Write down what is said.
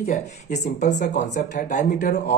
ठीक है, ये सिंपल सा कॉन्सेप्ट है। डायमीटर।